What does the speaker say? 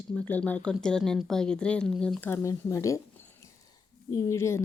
ಚಿಕ್ಕ ಮಕ್ಕಳಲ್ಲಿ ಮಾಡ್ಕೊತಿರೋ ನೆನಪಾಗಿದ್ದರೆ ನನಗೊಂದು ಕಾಮೆಂಟ್ ಮಾಡಿ. ಈ ವಿಡಿಯೋ.